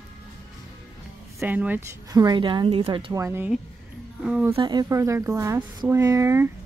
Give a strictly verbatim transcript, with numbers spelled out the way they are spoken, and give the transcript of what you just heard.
Sandwich, Rae Dunn. These are twenty. Oh, is that it for their glassware?